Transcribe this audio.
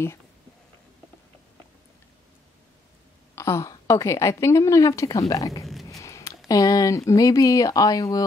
Oh, okay, I think I'm gonna have to come back. And maybe I will.